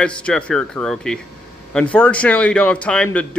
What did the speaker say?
It's Jeff here at Kuroki. Unfortunately, we don't have time to do